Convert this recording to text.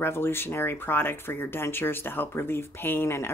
Revolutionary product for your dentures to help relieve pain and